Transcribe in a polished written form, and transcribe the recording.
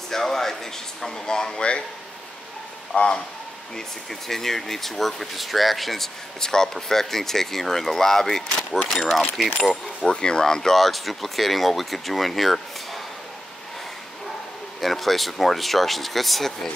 Stella, I think she's come a long way. Needs to continue, needs to work with distractions. It's called perfecting, taking her in the lobby, working around people, working around dogs, duplicating what we could do in here in a place with more distractions. Good sit, baby.